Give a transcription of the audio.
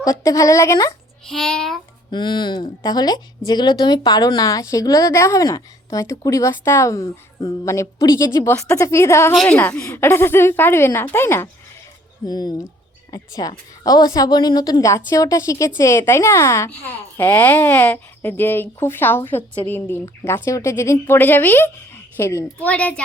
করতে ভালো লাগে না? হ্যাঁ। তাহলে যেগুলো তুমি পারো না সেগুলো তো দেওয়া হবে না। তোমায় তো 20 বস্তা, মানে 20 কেজি বস্তা চাপিয়ে দেওয়া হবে না, ওটা তো তুমি পারবে না, তাই না? আচ্ছা, ও শ্রাবণী নতুন গাছে ওঠা শিখেছে, তাই না? হ্যাঁ। হ্যাঁ, যে খুব সাহস হচ্ছে দিন দিন। গাছে উঠে যেদিন পড়ে যাবি সেদিন পড়ে।